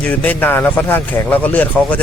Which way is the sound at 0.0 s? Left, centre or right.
Centre.